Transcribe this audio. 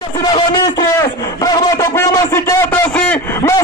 Συναγωνίστριες, πραγματοποιούμε συγκέντρωση.